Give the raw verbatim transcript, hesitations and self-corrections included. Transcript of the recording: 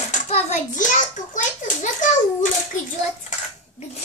По воде какой-то закоулок идет. Где